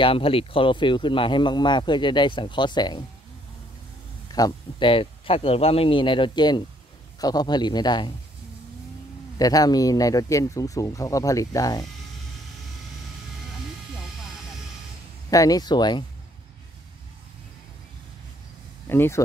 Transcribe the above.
ยามผลิตคลอโรฟิลล์ขึ้นมาให้มากๆเพื่อจะได้สังเคราะห์แสง ครับแต่ถ้าเกิดว่าไม่มีไนโตรเจนเขาก็ผลิตไม่ได้ แต่ถ้ามีไนโตรเจนสูงๆเขาก็ผลิตได้ อันนี้เขียวกว่าแบบ ใช่อันนี้สวย อันนี้สวย